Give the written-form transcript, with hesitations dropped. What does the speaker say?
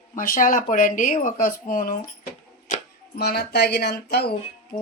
మసాలా పొడి అండి 1 స్పూను, మన తగినంత ఉప్పు.